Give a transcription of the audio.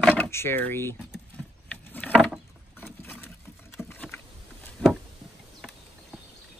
Cherry.